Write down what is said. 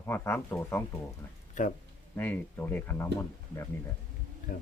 ฮอดสามตัวสองตัวนะ ครับ ในตัวเลขขันน้ำมนต์แบบนี้แหละ ครับ